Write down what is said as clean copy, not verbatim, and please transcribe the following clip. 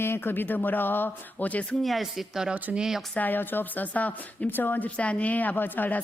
그 믿음으로 오직 승리할 수 있도록 주님 역사하여 주옵소서. 임초원 집사님 아버지.